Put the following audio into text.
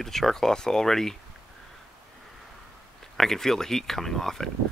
The char cloth already, I can feel the heat coming off it.